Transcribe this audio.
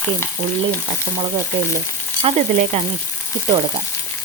ഉള്ളിയും പച്ചമുളകും ഒക്കെ ഇല്ലേ, അത് ഇതിലേക്ക് അങ്ങ് ഇട്ട് കൊടുക്കാം.